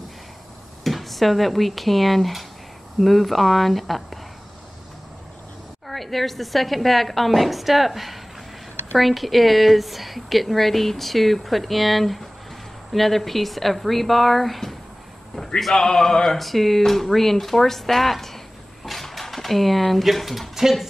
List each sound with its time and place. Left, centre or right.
0.8 s a woman's voice: centre
5.9 s a woman's voice: centre
15.7 s a sound: centre
16.3 s a woman's voice: centre